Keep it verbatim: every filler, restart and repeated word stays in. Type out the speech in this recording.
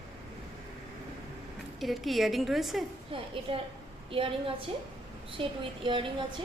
এটার কি ইয়ারিং রয়েছে? হ্যাঁ, এটার ইয়ারিং আছে, set with earring আছে।